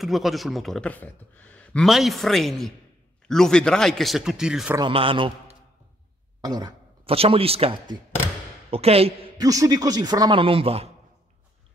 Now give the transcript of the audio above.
Due cose sul motore, perfetto. Ma i freni, lo vedrai che se tu tiri il freno a mano. Allora, facciamo gli scatti, ok? Più su di così il freno a mano non va.